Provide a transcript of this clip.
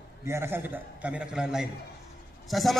Diarahkan ke kamera ke lain. Sama.